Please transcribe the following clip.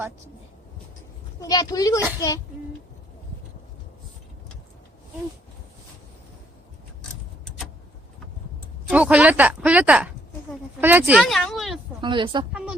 같은데. 내가 돌리고 있을게. 어, 걸렸다. 걸렸다. 됐어, 됐어. 걸렸지? 아니, 안 걸렸어. 안 걸렸어? 한 번.